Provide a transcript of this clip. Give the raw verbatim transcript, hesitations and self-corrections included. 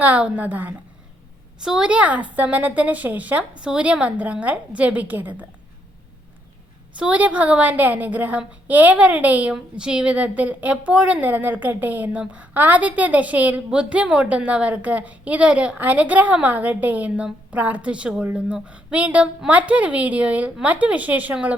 ആവുന്നതാണ്. സൂര്യ അസ്തമനത്തിന് ശേഷം സൂര്യമന്ത്രങ്ങൾ ജപിക്കരുത്. സൂര്യഭഗവാന്റെ അനുഗ്രഹം ഏവരുടെയും ജീവിതത്തിൽ എപ്പോഴും നിലനിൽക്കട്ടെ എന്നും ആദിത്യ ദശയിൽ ബുദ്ധിമുട്ടുന്നവർക്ക് ഇതൊരു അനുഗ്രഹമാകട്ടെ എന്നും പ്രാർത്ഥിച്ചുകൊള്ളുന്നു. വീണ്ടും മറ്റൊരു വീഡിയോയിൽ മറ്റു വിശേഷങ്ങളും.